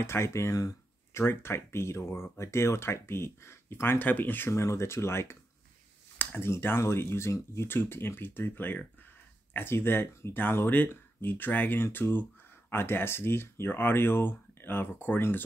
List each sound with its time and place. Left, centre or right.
0.0 s speech: left
1.2 s speech: left
4.0 s speech: left
4.5 s speech: left